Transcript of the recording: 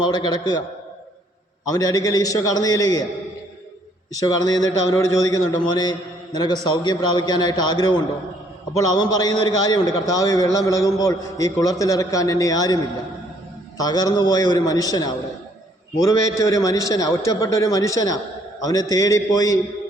അവിടെ കിടക്കുക. അവന്റെ അടുക്കൽ ഈശോ കടന്നു ചെല്ലുകയാണ്. ഈശോ കടന്നു ചെന്നിട്ട് അവനോട് ചോദിക്കുന്നുണ്ട്, മോനെ, നിനക്ക് സൗഖ്യം പ്രാപിക്കാനായിട്ട് ആഗ്രഹമുണ്ടോ? അപ്പോൾ അവൻ പറയുന്നൊരു കാര്യമുണ്ട്, കർത്താവെ, വെള്ളം ഇളകുമ്പോൾ ഈ കുളത്തിലിറക്കാൻ എന്നെ ആരുമില്ല. തകർന്നുപോയ ഒരു മനുഷ്യനാ അവിടെ, മുറിവേറ്റ ഒരു മനുഷ്യനാ, ഒറ്റപ്പെട്ട ഒരു മനുഷ്യനാ. അവനെ തേടിപ്പോയി.